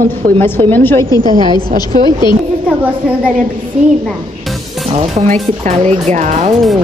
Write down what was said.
Quanto foi, mas foi menos de R$ 80. Acho que foi 80. Vocês estão gostando da minha piscina? Ó como é que tá legal.